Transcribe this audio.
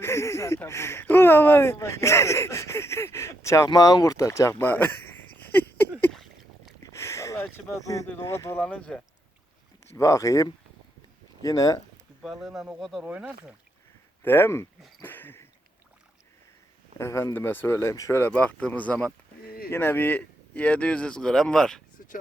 Zaten bunu. Ulan var ya. Çakmağını kurtar çakmağı. Vallahi içime doğduydu o dolanınca. Bakayım. Yine Bir balığıyla o kadar oynarsan. Değil mi? Efendime söyleyeyim. Şöyle baktığımız zaman yine bir 700 gram var.